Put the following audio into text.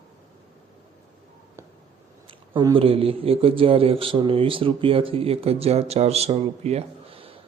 અમરેલી 1120 રૂપિયાથી 1400 રૂપિયા.